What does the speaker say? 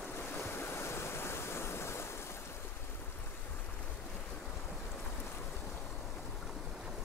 (no speech)